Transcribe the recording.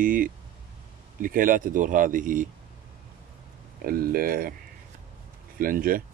لكي لا تدور هذه الفلنجة.